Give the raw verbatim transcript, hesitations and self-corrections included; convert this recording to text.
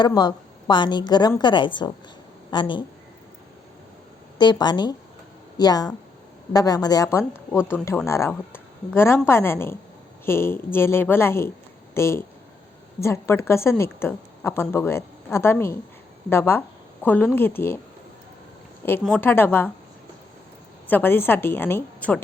तर मग पाणी गरम करायचं आणि ते पाणी या डब्यामध्ये आपण ओतून ठेवणार आहोत. गरम पाण्याने हे जे लेबल आहे ते झटपट कसं निघतं आपण बघूयात. आता मी डबा खोलून घेते. एक मोठा डबा चपातीसाठी आणि छोटे.